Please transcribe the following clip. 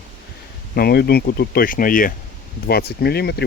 На мою думку, тут точно є 20 мм.